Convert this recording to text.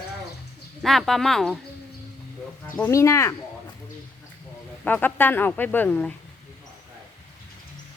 หน้าปลาเมา บ่มีน้ำ เบากัปตันออกไปเบิ่งเลย